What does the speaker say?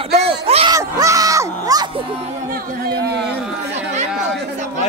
No.